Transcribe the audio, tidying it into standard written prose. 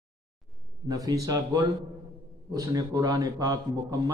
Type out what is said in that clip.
नफीसा गुल, उसने कुरान पाक मुकम्मल।